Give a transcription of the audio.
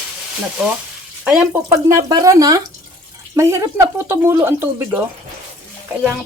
Na to. Ayan po, pag nabara na, mahirap na po tumulo ang tubig, oh. Kailangan.